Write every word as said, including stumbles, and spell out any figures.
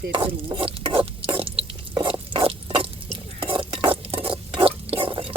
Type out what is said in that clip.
எடுத்துருவோம்.